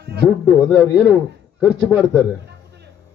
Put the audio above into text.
ದುಡ್ಡು ಅಂದ್ರೆ ಅವ್ರು ಏನು ಖರ್ಚು ಮಾಡ್ತಾರೆ.